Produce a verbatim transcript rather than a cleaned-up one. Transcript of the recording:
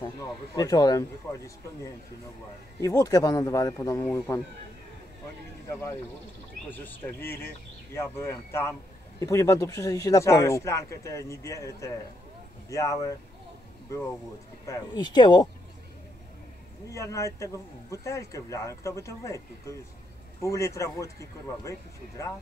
No, wychodzi, Wieczorem. Wychodzi z pamięci, no właśnie. I wódkę panu dawali podobno, mówił pan. Oni mi nie dawali wódki, tylko zostawili. Ja byłem tam. I później pan tu przyszedł i się Całą napojął. szklankę te, niebie, te białe było wódki pełne. I ścięło. I ja nawet tego w butelkę wlałem, kto by to wypił? To jest pół litra wódki, kurwa, wypić od razu.